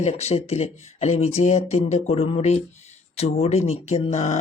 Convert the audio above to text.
ലക്ഷ്യത്തിൽ അല്ലെങ്കിൽ വിജയത്തിന്റെ കൊടുമുടി ചൂടി നിൽക്കുന്ന.